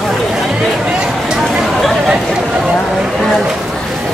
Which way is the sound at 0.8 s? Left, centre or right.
Centre.